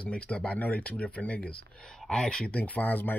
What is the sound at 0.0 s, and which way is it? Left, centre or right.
Speech, left.